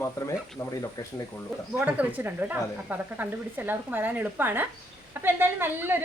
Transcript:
മാത്രമേ നമ്മുടെ ഈ ലൊക്കേഷനിലേക്കുള്ളൂ. ബോർഡൊക്കെ വെച്ചിട്ടുണ്ട് കേട്ടോ. അപ്പൊ അതൊക്കെ കണ്ടുപിടിച്ച് എല്ലാവർക്കും വരാൻ എളുപ്പമാണ്. അപ്പൊ എന്തായാലും നല്ലൊരു